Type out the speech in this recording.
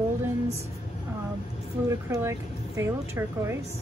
Golden's Fluid Acrylic Pthalo Turquoise.